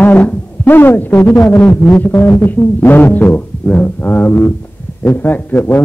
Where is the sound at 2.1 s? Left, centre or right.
Left.